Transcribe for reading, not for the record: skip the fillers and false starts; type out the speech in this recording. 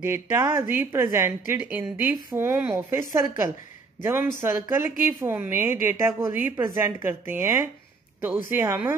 Data represented in the form of a circle. जब हम circle की फॉर्म में डेटा को रिप्रेजेंट करते हैं तो उसे हम